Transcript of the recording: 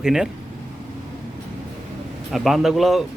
দক্ষিণের। আর বান্দাগুলো।